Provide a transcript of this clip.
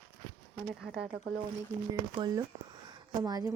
অনেক হাঁটাহাঁটা করলো, অনেক এনজয় করলো। তো মাঝে।